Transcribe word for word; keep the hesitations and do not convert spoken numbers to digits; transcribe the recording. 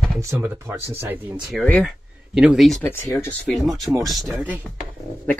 In some of the parts inside the interior. You know, these bits here just feel much more sturdy. Like